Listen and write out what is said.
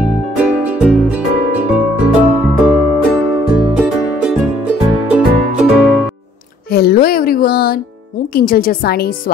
Hello everyone, હું કિંજલ જસાણી.